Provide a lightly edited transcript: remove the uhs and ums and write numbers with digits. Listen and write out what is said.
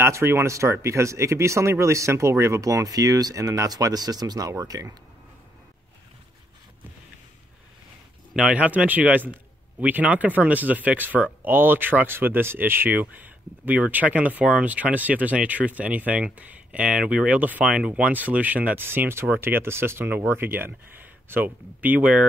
That's where you want to start, because it could be something really simple where you have a blown fuse and then that's why the system's not working. Now, I'd have to mention to you guys, we cannot confirm this is a fix for all trucks with this issue. We were checking the forums, trying to see if there's any truth to anything, and we were able to find one solution that seems to work to get the system to work again. So beware.